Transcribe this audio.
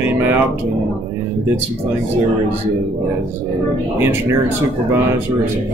Came out and did some things there as an engineering supervisor, as a